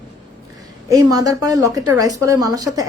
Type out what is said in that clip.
এই মাদার পার্লের লকেটটা রাইস পার্লের মালার সাথে।